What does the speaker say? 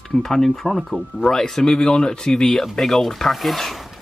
Companion Chronicle. Right, so moving on to the big old package.